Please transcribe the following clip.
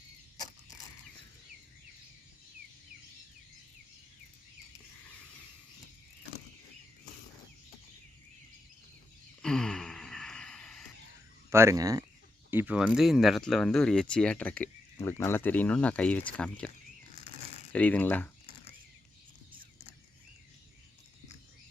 பாருங்கள், இப்போ வந்து இந்த இடத்துல வந்து ஒரு எச்சியாட்டிருக்கு. உங்களுக்கு நல்லா தெரியணும்னு நான் கை வச்சு காமிக்கிறேன். தெரியுதுங்களா?